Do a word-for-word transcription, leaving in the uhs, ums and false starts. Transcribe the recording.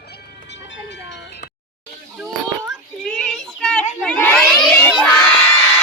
Two, three, start.